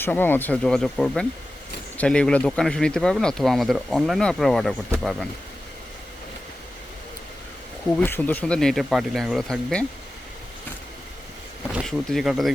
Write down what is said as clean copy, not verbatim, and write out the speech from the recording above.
সম্ভব আমাদের সাথে যোগাযোগ করবেন। চাইলে এগুলো দোকানে এসে নিতে পারবেন অথবা আমাদের অনলাইনেও আপনারা অর্ডার করতে পারবেন। খুবই সুন্দর সুন্দর নেটের পার্টি লেহেঙ্গাগুলো থাকবে। আপনার শুরুতে যে কালারটা।